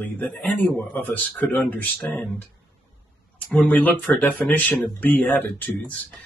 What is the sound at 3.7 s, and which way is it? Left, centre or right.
Speech, left.